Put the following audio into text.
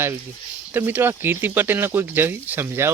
આવી ગઈ. તો મિત્રો, આ કીર્તિ પટેલને કોઈક જઈ સમજાવો.